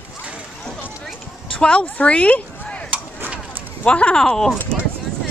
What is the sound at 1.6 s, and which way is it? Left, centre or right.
Speech, centre.